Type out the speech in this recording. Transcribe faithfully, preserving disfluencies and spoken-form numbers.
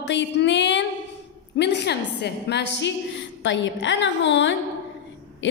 اثنين من خمسة، ماشي؟ طيب أنا هون.